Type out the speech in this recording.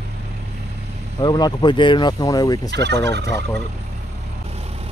Well, we're not gonna put a gate or nothing on it. We can step right over top of it.